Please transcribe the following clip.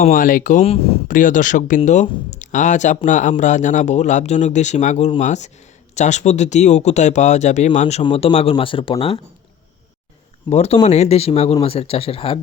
আসসালামু আলাইকুম প্রিয় দর্শকবৃন্দ, আজ আমরা জানাবো লাভজনক দেশি মাগুর মাছ চাষ পদ্ধতি ও কোথায় পাওয়া যাবে মানসম্মত মাগুর মাছের পোনা। বর্তমানে দেশি মাগুর মাছের চাষের হার।